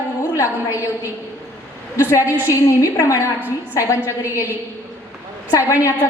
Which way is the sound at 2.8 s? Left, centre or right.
Left.